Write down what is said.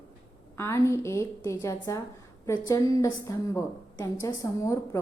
आणि एक तेजाचा प्रचंड स्तंभ त्यांच्यासमोर.